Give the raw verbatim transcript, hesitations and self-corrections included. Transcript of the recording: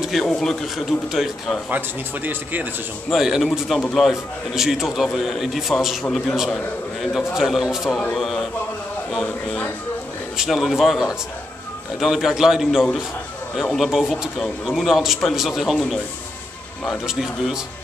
Keer ongelukkig doelpunt tegenkrijgen. Maar het is niet voor de eerste keer dit seizoen. Nee, en dan moet het dan bij blijven. En dan zie je toch dat we in die fases gewoon labiel zijn. En dat het hele elftal uh, uh, uh, snel in de war raakt. Ja, dan heb je eigenlijk leiding nodig, hè, om daar bovenop te komen. Dan moeten een aantal spelers dat in handen nemen. Nou, dat is niet gebeurd.